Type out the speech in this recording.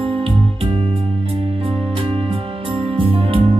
(no speech)